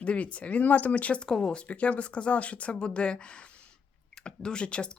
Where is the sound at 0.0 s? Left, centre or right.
Left.